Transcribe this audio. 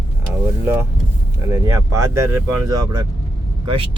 આ વડલો અને ત્યાં પાદર પણ જો આપણે. કષ્ટ.